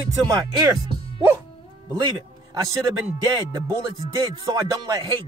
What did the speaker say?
To my ears. Woo! Believe it. I should have been dead. The bullets did, so I don't let hate.